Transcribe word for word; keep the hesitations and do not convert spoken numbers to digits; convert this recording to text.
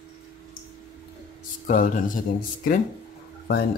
Scroll down setting screen, find.